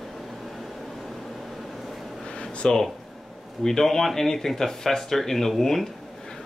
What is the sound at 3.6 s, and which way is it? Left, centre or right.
Speech, centre.